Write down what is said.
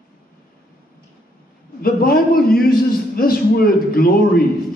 The Bible uses this word glory.